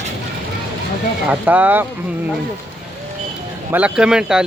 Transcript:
आता मला कमेंट आली.